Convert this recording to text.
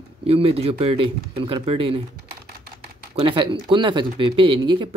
E o medo de eu perder? Eu não quero perder, né? Quando nós faz um PVP, ninguém quer.